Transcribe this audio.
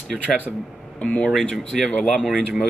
Your traps have a more range of, so you have a lot more range of motion.